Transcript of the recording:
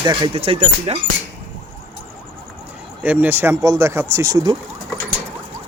দেখাইতে চাইতেছি না, এমনি স্যাম্পল দেখাচ্ছি শুধু।